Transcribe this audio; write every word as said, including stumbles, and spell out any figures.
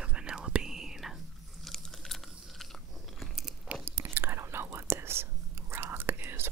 A vanilla bean. I don't know what this rock is.